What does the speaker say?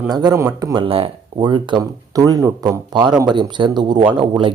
நகரம் மட்டுமல்ல, ஒழுக்கம், தொழில்நுட்பம், பாரம்பரியம் சேர்ந்து உருவான உலகின்.